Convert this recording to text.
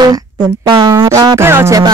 뿜빠바. 시끄러 제발.